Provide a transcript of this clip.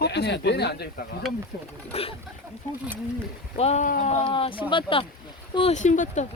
내내 앉아있다가. 와, 신봤다. 와, 신봤다.